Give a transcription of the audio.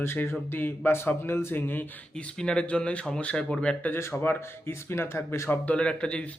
শেষ অবধি বা স্বপ্নিল সিং, এই স্পিনারের জন্যই সমস্যায় পড়বে। একটা যে সবার স্পিনার থাকবে, সব দলের একটা যে